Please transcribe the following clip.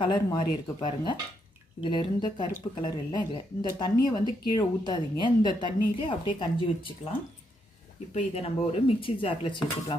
Colour மாறி இருக்குது பாருங்கள். இதில் இருந்த கருப்பு கலர் எல்லாம் இதில். இந்த தண்ணியை வந்து கீழே ஊற்றாதீங்க, இந்த தண்ணியிலே அப்படியே கஞ்சி வச்சுக்கலாம். இப்போ இதை நம்ம ஒரு மிக்சி ஜாரில் சேர்த்துக்கலாம்.